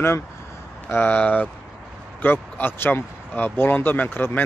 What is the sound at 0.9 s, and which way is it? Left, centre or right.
Speech, centre.